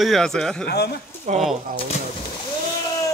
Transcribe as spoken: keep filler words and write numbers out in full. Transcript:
यहाँ छ यार। अँ।